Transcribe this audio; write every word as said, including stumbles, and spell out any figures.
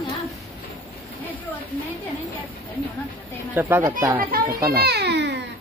Chắc lá tạt tà, chắc nào.